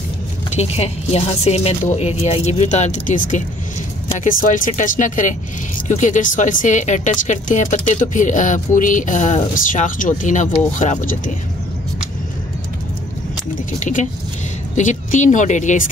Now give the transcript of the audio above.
ठीक है। यहाँ से मैं दो एरिया ये भी उतार देती हूँ इसके, ताकि सॉइल से टच ना करें, क्योंकि अगर सॉइल से टच करते हैं पत्ते तो फिर पूरी शाख जो होती है ना वो ख़राब हो जाती है। देखिए, ठीक है। तो ये 3 नोड एरिया इसके।